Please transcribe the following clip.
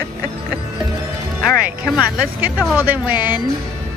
All right, come on, let's get the hold and win.